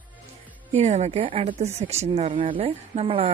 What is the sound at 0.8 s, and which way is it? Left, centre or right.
Speech, right.